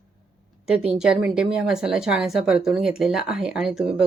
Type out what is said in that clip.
तर 3-4 मिनटे मी हा मसाला छान असा परतून घेतलेला आहे आणि तुम्ही